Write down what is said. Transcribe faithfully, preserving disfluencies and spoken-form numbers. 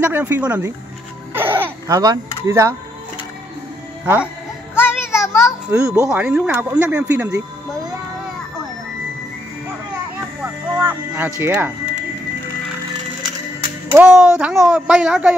Nhắc em phin con làm gì? Hả con? Đi sao? Hả? Con bây giờ mông. Ừ, bố hỏi đến lúc nào con nhắc em phin làm gì? Bởi vì ôi rồi. Em em của con. À thế à? Ô, thắng rồi, bay lá cây.